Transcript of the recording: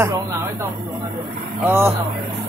福隆哪会到福隆那边？哦。